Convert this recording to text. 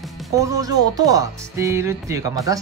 構造上音はしているっていうか、まあ、出し